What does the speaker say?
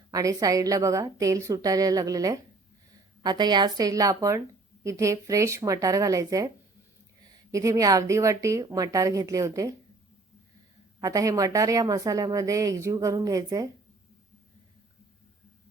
आणि साईडला बघा तेल सुटायला लागलेलं आहे. आता या स्टेजला आपण इथे फ्रेश मटार घालायचे आहे. इथे मी अर्धी वाटी मटार घेतले होते. आता हे मटार या मसाल्यामध्ये एकजीव करून घ्यायचे.